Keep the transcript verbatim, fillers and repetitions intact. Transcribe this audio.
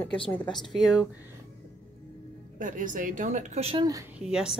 It gives me the best view. That is a donut cushion. Yes,